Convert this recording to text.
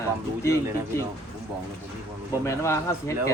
ความรู้เยอะเลยนะพี่น้อง ผมบอกเลยผมมีความรู้ บ่แม่นว่าเฮาสิเฮ็ดแก